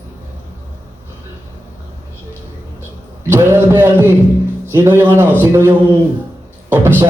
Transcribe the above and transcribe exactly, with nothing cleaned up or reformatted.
General B L D, sino yung ano, sino yung opisyal?